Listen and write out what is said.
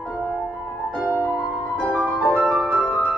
(no speech)